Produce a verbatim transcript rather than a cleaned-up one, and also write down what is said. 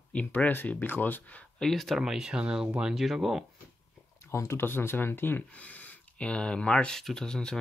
Impressive, because I started my channel one year ago on two thousand seventeen, uh, March two thousand seventeen.